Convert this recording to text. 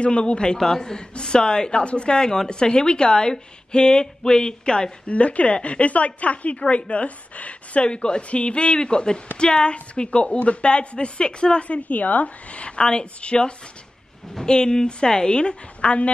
On the wallpaper. So that's what's going on. So here we go. Here we go. Look at it. It's like tacky greatness. So we've got a TV, we've got the desk, we've got all the beds. There's six of us in here, and it's just insane. And then